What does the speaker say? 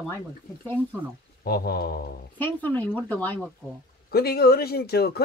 많이 먹고 생수는. 어허. 생수는 이 물도 많이 먹고. 근데 이거 어르신 저.